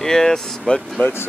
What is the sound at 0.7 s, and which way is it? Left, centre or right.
Speech, left.